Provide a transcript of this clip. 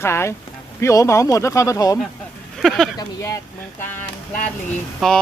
ขาย พี่โอเหมาหมดนครปฐม ก็จะมีแยกเมืองการลาดลี อ๋อ